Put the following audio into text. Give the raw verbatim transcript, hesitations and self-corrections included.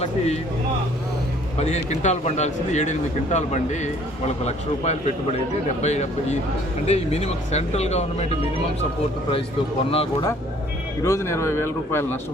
వాళ్ళకి పదిహేను క్వింటాలు పండాల్సింది ఏడెనిమిది క్వింటాలు పండి వాళ్ళకు లక్ష రూపాయలు పెట్టుబడి అయితే డెబ్బై డెబ్బై ఈ- అంటే ఈ minimum central government minimum support ప్రైస్తో కొన్నా కూడా ఈ రోజున ఇరవై వేల రూపాయలు నష్టం.